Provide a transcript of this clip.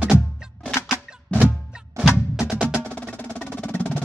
(no speech)